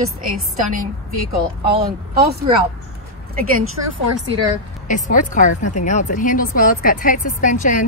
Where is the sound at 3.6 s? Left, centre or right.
Right.